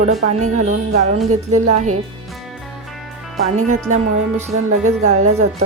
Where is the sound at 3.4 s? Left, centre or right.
Right.